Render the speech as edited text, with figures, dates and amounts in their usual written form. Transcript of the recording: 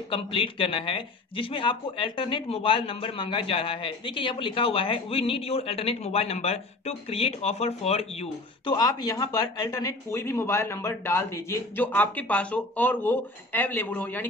Complete करना है, जिसमें आपको alternate mobile number मांगा जा रहा है। देखिए यहाँ पर लिखा हुआ है we need your alternate mobile number to create offer for you. तो आप यहाँ पर अल्टरनेट कोई भी मोबाइल नंबर डाल दीजिए जो आपके पास हो और वो अवेलेबल हो, यानी।